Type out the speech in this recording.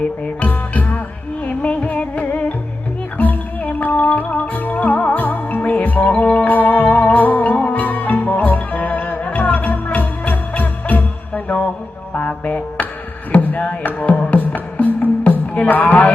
เต้น หากพี่ไม่เห็น พี่คงไม่มอง ไม่มองมองเธอ แล้วมองทำไมฮะ ก็น้องปากแบะถึงได้มอง มา